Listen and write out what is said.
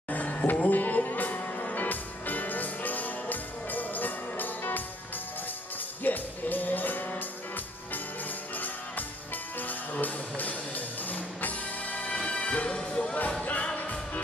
Oh, yeah, yeah. You're welcome.